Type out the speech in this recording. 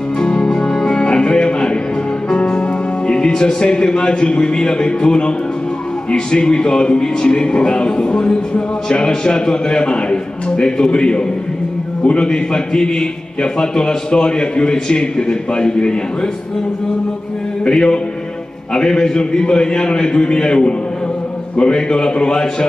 Andrea Mari, il 17 maggio 2021, in seguito ad un incidente d'auto, ci ha lasciato Andrea Mari, detto Brio, uno dei fantini che ha fatto la storia più recente del Palio di Legnano. Brio aveva esordito a Legnano nel 2001, correndo la provaccia.